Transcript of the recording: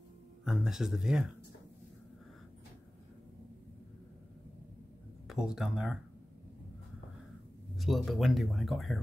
And this is the view. Pool's down there. It's a little bit windy when I got here.